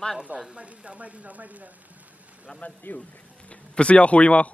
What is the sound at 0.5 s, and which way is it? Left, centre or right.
Speech, centre.